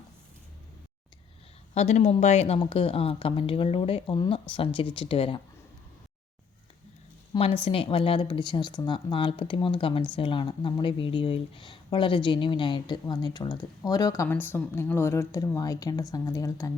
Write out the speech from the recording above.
അതിനു മുമ്പായി നമുക്ക് ആ കമൻറ്റുകളിലൂടെ ഒന്ന് സഞ്ചരിച്ചിട്ട് വരാം. മനസ്സിനെ വല്ലാതെ പിടിച്ചു നിർത്തുന്ന 43 കമൻസുകളാണ് നമ്മുടെ വീഡിയോയിൽ വളരെ ജെന്യുവിനായിട്ട് വന്നിട്ടുള്ളത്. ഓരോ കമൻസും നിങ്ങൾ ഓരോരുത്തരും വായിക്കേണ്ട സംഗതികൾ തന്നെ.